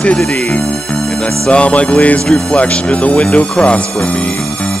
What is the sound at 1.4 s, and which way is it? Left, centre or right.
Speech, left.